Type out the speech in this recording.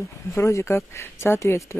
Вроде как соответствует.